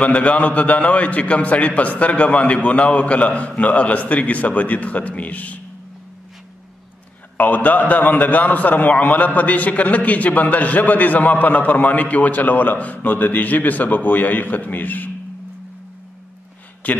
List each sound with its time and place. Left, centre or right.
0.0 s a man's voice: left
7.3 s a man's voice: left
16.8 s speech: left